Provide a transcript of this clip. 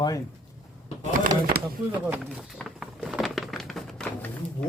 와인. 다 뿌려가지고. 뭐.